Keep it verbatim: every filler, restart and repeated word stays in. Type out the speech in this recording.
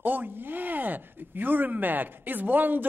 Oh yeah, Urimax is wonderful.